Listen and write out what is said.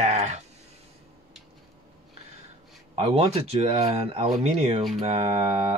I wanted to an aluminium.